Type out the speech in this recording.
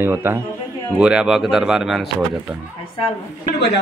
नहीं होता है, गोरिया बाबा के दरबार में आने से हो जाता है।